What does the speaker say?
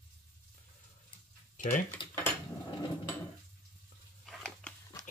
Okay.